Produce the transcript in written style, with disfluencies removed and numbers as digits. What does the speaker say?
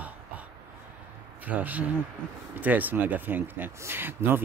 O, proszę. I to jest mega piękne. No.